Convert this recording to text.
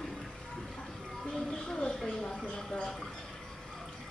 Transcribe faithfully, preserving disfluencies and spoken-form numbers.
痛そうだった今、背中。